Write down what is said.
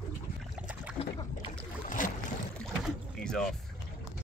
He's off.